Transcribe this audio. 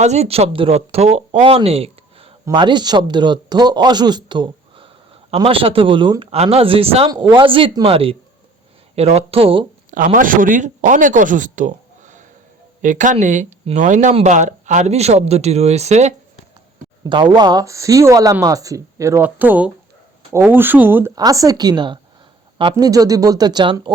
ওয়াজিদ শব্দের অর্থ অনেক, মারিদ শব্দের অর্থ অসুস্থ। আমার সাথে বলুন, আনা জিসাম ওয়াজিদ মারিদ, এর অর্থ আমার শরীর অনেক অসুস্থ। এখানে 9 নাম্বার আরবি শব্দটি রয়েছে দাওয়া ফি ওয়ালা মাফি, এর অর্থ ঔষধ আছে কি না। আপনি যদি বলতে চান।